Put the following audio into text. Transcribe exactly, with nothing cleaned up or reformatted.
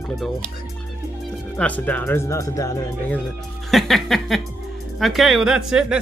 The door. That's a downer, isn't it? That's a downer ending, isn't it? Okay, well that's it. Let's